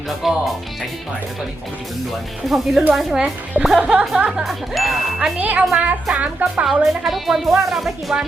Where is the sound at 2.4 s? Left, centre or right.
Centre.